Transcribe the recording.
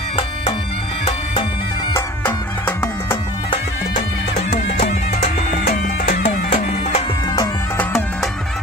(no speech)